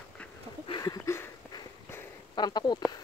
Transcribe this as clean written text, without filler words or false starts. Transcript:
Parang takot.